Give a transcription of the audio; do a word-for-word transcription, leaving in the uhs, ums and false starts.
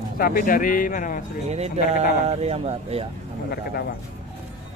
Sapi dari mana, Mas? Ini Ambarketawang. Dari Ambar, ya. Ambarketawang.